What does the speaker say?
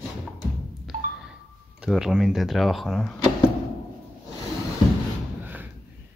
Tu herramienta de trabajo, ¿no?